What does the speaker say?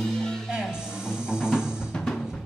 S.